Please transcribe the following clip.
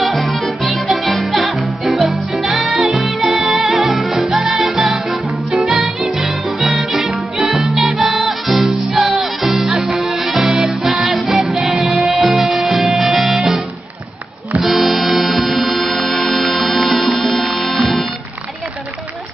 みんなでさ手をつないで、ドラえもん世界中に夢をそう溢れさせて。ありがとうございました。